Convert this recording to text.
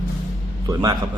สวยมากครับ